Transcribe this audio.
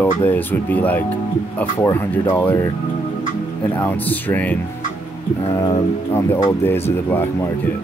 Old days would be like a $400 an ounce strain on the old days of the black market.